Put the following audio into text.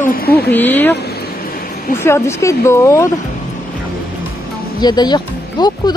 Ou courir, ou faire du skateboard. Il y a d'ailleurs beaucoup.